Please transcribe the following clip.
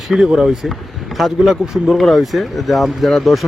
সিঁড়ি করা হয়েছে। কাজগুলা খুব সুন্দর করা হয়েছে, যারা দর্শন।